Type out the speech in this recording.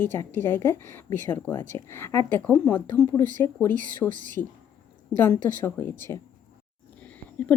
এই চারটি জায়গায় বিসর্গ আছে। আর দেখো মধ্যম পুরুষে করিষ্যসি দন্তস হয়েছে। এরপর।